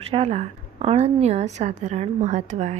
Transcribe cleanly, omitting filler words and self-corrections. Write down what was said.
वृक्षाला अनन्यसाधारण महत्त्व आहे.